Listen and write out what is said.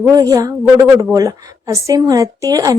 गुळ घ्या, गोड गोड बोला असे म्हणत तीळ आणि.